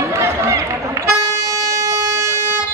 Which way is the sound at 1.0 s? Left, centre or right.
Right.